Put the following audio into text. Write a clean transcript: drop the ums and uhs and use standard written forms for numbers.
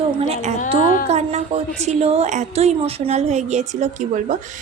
ওখানে এত কান্না করছিল, এত ইমোশনাল হয়ে গিয়েছিল, কি বলবো।